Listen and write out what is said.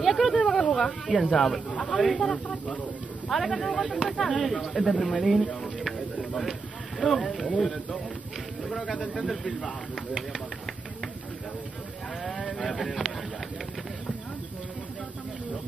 ¿Y a qué hora ustedes van a jugar? ¿Quién sabe? Ahora que se juega está empezando. Este primer inning. Yo creo que hasta el center field baja.